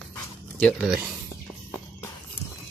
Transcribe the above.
เยอะเลย